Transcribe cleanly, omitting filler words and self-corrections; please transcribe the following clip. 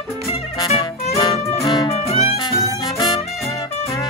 (no speech)